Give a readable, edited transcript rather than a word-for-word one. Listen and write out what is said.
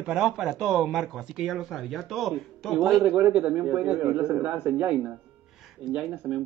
Preparados para todo, Marco, así que ya lo sabes, ya todo. Sí. Todo. Igual recuerden que también pueden adquirir las entradas en Yainas. En Yainas también.